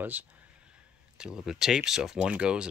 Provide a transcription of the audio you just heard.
Do a little bit of tape, so if one goes,